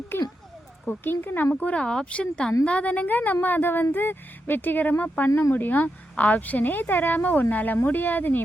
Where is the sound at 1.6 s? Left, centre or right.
Centre.